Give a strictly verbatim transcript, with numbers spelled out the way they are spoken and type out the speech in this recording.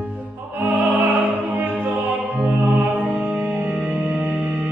Arglwydd, dyma fi.